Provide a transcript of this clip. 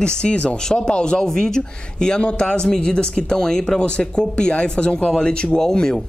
Precisam só pausar o vídeo e anotar as medidas que estão aí para você copiar e fazer um cavalete igual ao meu.